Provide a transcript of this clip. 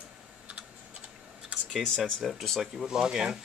It's case sensitive, just like you would log in.